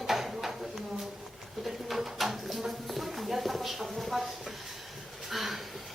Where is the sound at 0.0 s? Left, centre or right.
Centre.